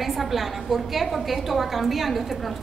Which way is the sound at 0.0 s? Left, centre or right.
Centre.